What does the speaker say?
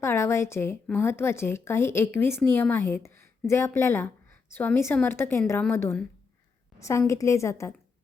पाळावयाचे महत्त्वाचे काही 21 नियम आहेत, जे आपल्याला स्वामी समर्थ केंद्रामधून सांगितले जातात.